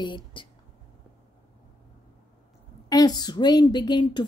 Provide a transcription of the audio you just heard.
As rain began to